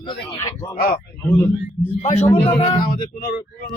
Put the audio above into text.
আমাদের 15।